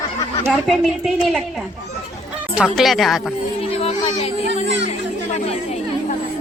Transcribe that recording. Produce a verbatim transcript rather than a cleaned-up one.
घर पे मिलते ही नहीं लगता. थकल्या त्या आता.